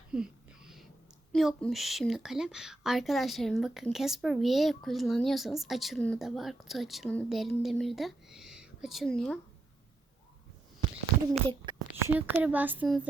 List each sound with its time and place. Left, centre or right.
0.1 s a sound: centre
1.3 s a woman's voice: centre
11.0 s speech: centre
12.1 s speech: centre